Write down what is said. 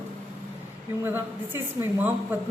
இவங்க தான். This is my mom Padma.